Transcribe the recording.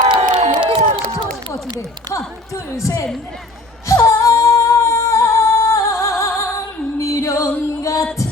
여기서도 신청하실 것 같은데. 하나, 둘, 셋, 넷. 아, 미련 같은.